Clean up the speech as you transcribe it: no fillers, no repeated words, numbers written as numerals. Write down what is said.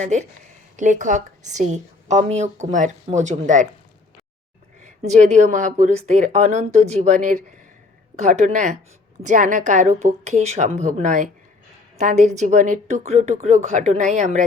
আপনাদের লেখক শ্রী অমিয় কুমার মজুমদার। যদিও মহাপুরুষদের অনন্ত জীবনের ঘটনা জানা কারো পক্ষেই সম্ভব নয়, তাদের জীবনের টুকরো টুকরো ঘটনাই আমরা।